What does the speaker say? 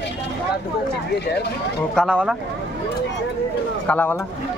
वो काला वाला, काला वाला।